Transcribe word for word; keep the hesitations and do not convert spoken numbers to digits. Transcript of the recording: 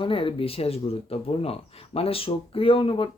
বিশেষ গুরুত্বপূর্ণ। মানে সক্রিয় অনুবর্তন।